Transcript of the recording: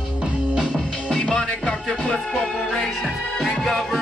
Demonic octopus corporations and government.